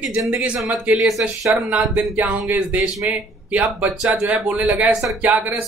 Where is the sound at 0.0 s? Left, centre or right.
Centre.